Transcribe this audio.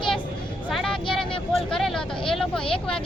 11:30 મેં કોલ કરેલો હતો, એ લોકો 1 વાગે.